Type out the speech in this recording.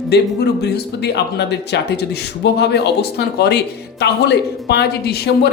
দেবগুরু বৃহস্পতি আপনাদের চার্টে যদি শুভভাবে অবস্থান করে, তাহলে 5 ডিসেম্বর।